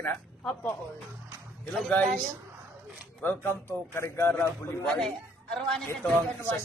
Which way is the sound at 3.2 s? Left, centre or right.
Left.